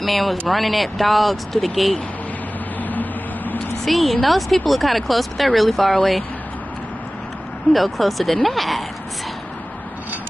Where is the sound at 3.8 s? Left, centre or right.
Centre.